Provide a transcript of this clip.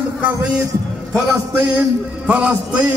قضية فلسطين. فلسطين.